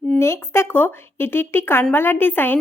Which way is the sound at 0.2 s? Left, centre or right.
Left.